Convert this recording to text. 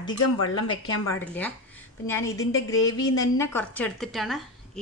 അധികം വെള്ളം വെക്കാൻ പാടില്ല. അപ്പം ഞാൻ ഇതിന്റെ ഗ്രേവി തന്നെ കുറച്ചെടുത്തിട്ടാണ്.